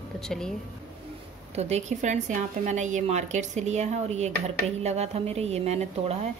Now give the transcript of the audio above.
तो चलिए, तो देखिए फ्रेंड्स, यहाँ पे मैंने ये मार्केट से लिया है और ये घर पे ही लगा था मेरे, ये मैंने तोड़ा है।